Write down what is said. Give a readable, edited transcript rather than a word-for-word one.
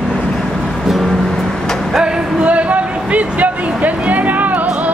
El nuevo edificio de ingeniero.